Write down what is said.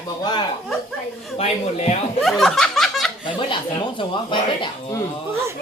บอกว่าไปหมดแล้ว ไปเบิดอ่ะ สมองไปเบิดอ่ะ อ๋อ